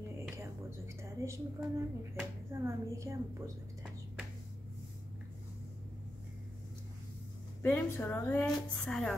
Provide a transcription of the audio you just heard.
یکم بزرگترش می‌کنم، این قرمزم هم یکم بزرگترش. بریم سراغ سر.